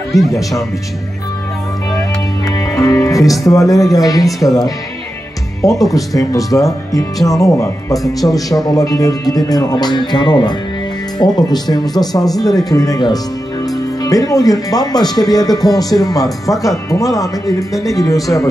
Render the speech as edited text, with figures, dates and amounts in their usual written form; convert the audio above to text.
Bir yaşam biçimi. Festivallere geldiğiniz kadar 19 Temmuz'da imkanı olan, bakın çalışan olabilir, gidemeyen ama imkanı olan 19 Temmuz'da Sazlıdere Köyü'ne gelsin. Benim o gün bambaşka bir yerde konserim var. Fakat buna rağmen elimden ne geliyorsa yapacağım.